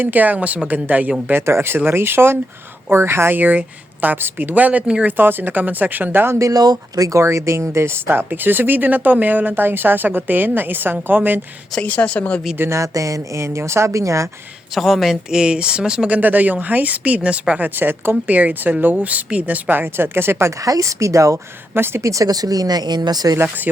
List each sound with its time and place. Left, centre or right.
0.0 s speech: right
1.3 s speech: right; by 5.1 s centre
5.1 s speech: right
6.4 s speech: right
11.8 s a woman's voice: centre
12.5 s speech: right
14.8 s speech: centre
16.0 s speech: right
17.7 s speech: right
20.6 s speech: right